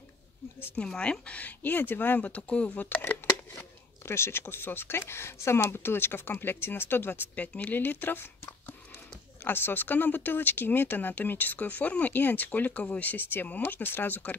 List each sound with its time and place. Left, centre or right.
0.8 s speech: centre; by 3.0 s left
3.5 s speech: left
9.4 s speech: left